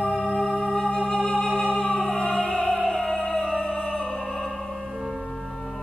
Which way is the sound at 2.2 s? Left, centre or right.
Centre.